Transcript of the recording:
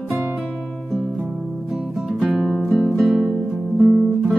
(no speech)